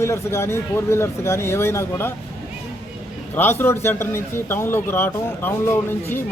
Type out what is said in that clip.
Wheelers కానీ four wheelers కానీ ఏవైనా కూడా cross road centre నుంచి టౌన్లోకి రావటం, టౌన్లో నుంచి.